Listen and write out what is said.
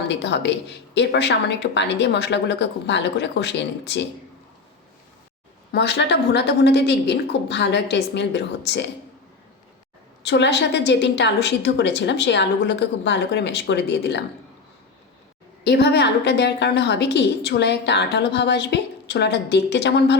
দিতে হবে। এরপর সামান্য একটু পানি দিয়ে মশলাগুলোকে খুব ভালো করে কষিয়ে নিচ্ছি। মশলাটা ভুনাতে ভুনাতে দেখবেন খুব ভালো একটা স্মেল বের হচ্ছে। ছোলার সাথে যে তিনটা আলু সিদ্ধ করেছিলাম সেই আলুগুলোকে খুব ভালো করে ম্যাশ করে দিয়ে দিলাম। এভাবে আলুটা দেওয়ার কারণে হবে কি, ছোলায় একটা আটালো ভাব আসবে, ছোলাটা দেখতে যেমন ভালো।